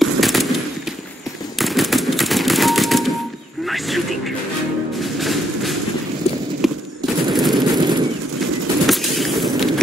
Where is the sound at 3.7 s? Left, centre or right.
Centre.